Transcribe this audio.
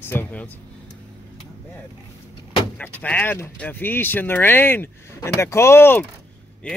7 pounds. Not bad. Not bad. The fish in the rain and the cold.